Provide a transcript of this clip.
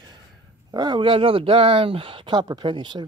All right, we got another dime copper penny.